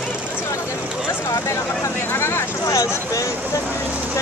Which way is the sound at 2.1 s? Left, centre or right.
Left.